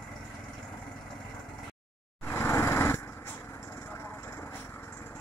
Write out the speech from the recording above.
(no speech)